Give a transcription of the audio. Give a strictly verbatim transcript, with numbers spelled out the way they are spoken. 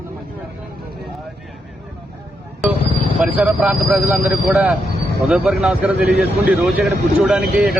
పరిసర ప్రాంత ప్రజలందరికీ కూడా హృదయపూర్వక నమస్కారం తెలియజేసుకుంటూ, ఈ రోజు ఇక్కడ కూర్చోవడానికి ఇక్కడ.